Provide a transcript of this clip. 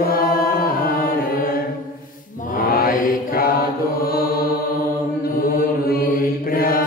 Maica Domnului prea.